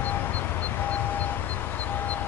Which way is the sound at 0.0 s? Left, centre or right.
Left.